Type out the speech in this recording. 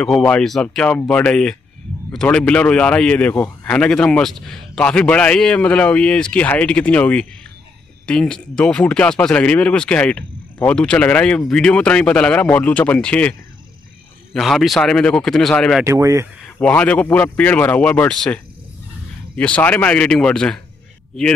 देखो भाई साहब क्या बर्ड है ये, थोड़े ब्लर हो जा रहा है। ये देखो है ना कितना मस्त, काफ़ी बड़ा है ये। मतलब ये इसकी हाइट कितनी होगी, 3-2 फुट के आसपास लग रही है मेरे को इसकी हाइट। बहुत ऊंचा लग रहा है ये, वीडियो में उतना नहीं पता लग रहा, बहुत ऊंचा पंछी है। यहाँ भी सारे में देखो कितने सारे बैठे हुए हैं ये। वहाँ देखो पूरा पेड़ भरा हुआ है बर्ड्स से, ये सारे माइग्रेटिंग बर्ड्स हैं। ये।